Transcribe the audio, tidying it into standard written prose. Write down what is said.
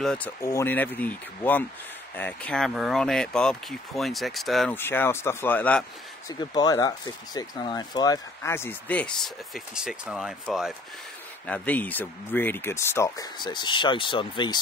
To awning, everything you could want. Camera on it, barbecue points, external shower, stuff like that. It's a good buy, that, 56,995, as is this at 56,995. Now these are really good stock. So it's a Chausson V.